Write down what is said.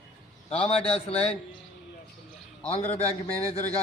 Rama dash line Andhra bank మేనేజర్గా.